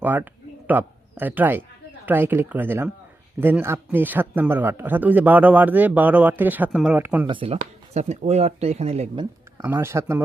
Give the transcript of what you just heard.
Word top try click করে দিলাম। দেন আপনি 7 নম্বর ওয়ার্ড, অর্থাৎ ওই যে 12টা ওয়ার্ড, যে 12টা ওয়ার্ড থেকে 7 নম্বর ওয়ার্ড কোনটা ছিল, আপনি ওই ওয়ার্ডটা এখানে লিখবেন। আমার 7 নম্বর।